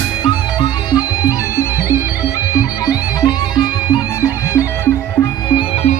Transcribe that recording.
(no speech)